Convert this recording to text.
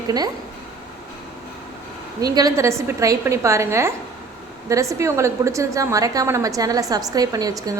நீங்களும் இந்த recipe try பண்ணி பாருங்கள். இந்த ரெசிபி உங்களுக்கு பிடிச்சிருந்துச்சா மறக்காமல் நம்ம சேனலை சப்ஸ்கிரைப் பண்ணி வச்சுக்கோங்க.